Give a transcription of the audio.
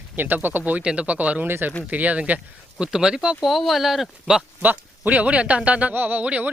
எந்த பக்கம் போயிட்டு எந்த பக்கம் வரும்னே சரின்னு தெரியாதுங்க. குத்து மதிப்பாக போவோம் எல்லாரும். வா வா, ஓடியா ஓடி, அந்த அந்த அந்த வா வா, ஓடியா ஓடி.